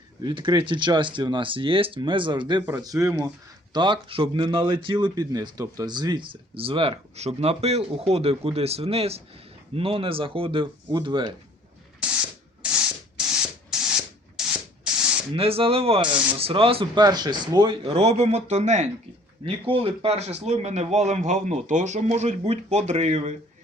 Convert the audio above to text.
Відкриті часті у нас є, ми завжди працюємо так, щоб не налетіло під низ. Тобто звідси, зверху, щоб напил уходив кудись вниз, но не заходив у двері. Не заливаємо сразу перший слой, робимо тоненький. Ніколи перший слой ми не валимо в говно, тому що можуть бути подриви.